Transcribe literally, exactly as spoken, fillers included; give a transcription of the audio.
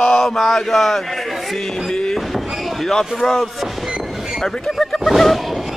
Oh my God. See me. He's off the ropes.